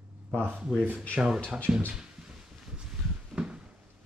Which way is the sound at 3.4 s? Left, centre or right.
Centre.